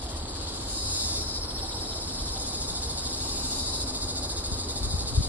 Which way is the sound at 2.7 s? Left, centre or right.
Right.